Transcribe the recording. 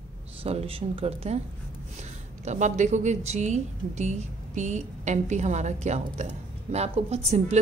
Solution करते हैं। तो अब आप देखोगे GDPMP हमारा क्या होता है। मैं आपको बहुत सिंपलेस्ट।